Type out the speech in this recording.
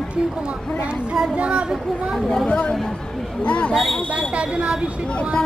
Kim Koman? Ben Sercan abi Koman. Ben Sercan abi işte Koman.